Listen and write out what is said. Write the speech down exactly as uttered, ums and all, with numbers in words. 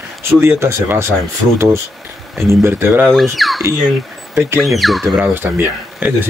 Su dieta se basa en frutos, en invertebrados y en pequeños vertebrados también. Es decir,